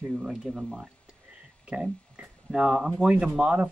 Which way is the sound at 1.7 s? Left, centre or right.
Right.